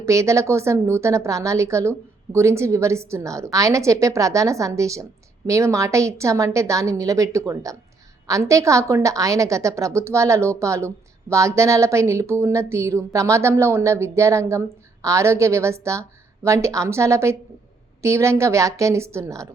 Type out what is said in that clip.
పేదల కోసం నూతన ప్రణాళికలు గురించి వివరిస్తున్నారు. ఆయన చెప్పే ప్రధాన సందేశం, మేము మాట ఇచ్చామంటే దాన్ని నిలబెట్టుకుంటాం. అంతేకాకుండా ఆయన గత ప్రభుత్వాల లోపాలు, వాగ్దానాలపై నిలుపు ఉన్న తీరు, ప్రమాదంలో ఉన్న విద్యారంగం, ఆరోగ్య వ్యవస్థ వంటి అంశాలపై తీవ్రంగా వ్యాఖ్యానిస్తున్నారు.